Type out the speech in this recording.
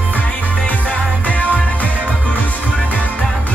言っていた。出会わなければ苦しくなかった。